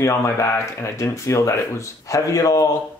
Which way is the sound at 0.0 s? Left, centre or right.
Left.